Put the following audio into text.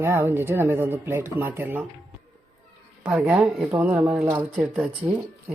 அவிஞ்சிட்டு நம்ம இதை வந்து பிளேட்டுக்கு மாற்றிடலாம். பாருங்கள், இப்போ வந்து நம்ம நல்லா அவிச்சு எடுத்தாச்சு.